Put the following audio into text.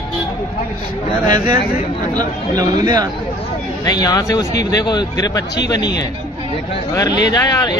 यार ऐसे ऐसे मतलब नमूने आते नहीं। यहाँ से उसकी देखो ग्रिप अच्छी बनी है, अगर ले जाए यार।